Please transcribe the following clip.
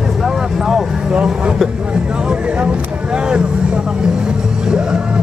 Natal. Natal é um inferno.